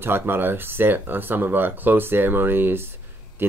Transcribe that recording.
Talking about some of our closed ceremonies, the